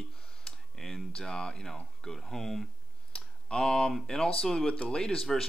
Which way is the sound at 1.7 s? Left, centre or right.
Centre.